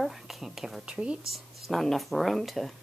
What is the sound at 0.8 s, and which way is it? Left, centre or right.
Speech, centre.